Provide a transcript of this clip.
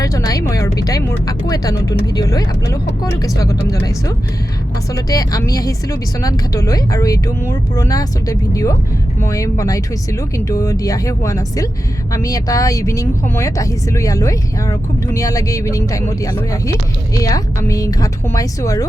জনাই মই অৰ্পিতাই মোৰ আকৌ এটা নতুন ভিডিঅ'লৈ আপোনালোক সকলোকে স্বাগতম জনাইছোঁ। আচলতে আমি আহিছিলোঁ বিশ্বনাথ ঘাটলৈ আৰু এইটো মোৰ পুৰণা আচলতে ভিডিঅ' মই বনাই থৈছিলোঁ, কিন্তু দিয়াহে হোৱা নাছিল। আমি এটা ইভিনিং সময়ত আহিছিলোঁ ইয়ালৈ আৰু খুব ধুনীয়া লাগে ইভিনিং টাইমত ইয়ালৈ আহি। এয়া আমি ঘাট সোমাইছোঁ আৰু।